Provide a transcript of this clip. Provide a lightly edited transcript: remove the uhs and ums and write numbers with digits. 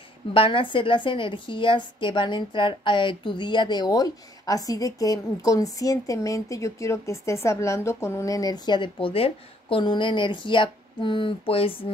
Van a ser las energías que van a entrar a tu día de hoy. Así de que conscientemente yo quiero que estés hablando con una energía de poder, con una energía pues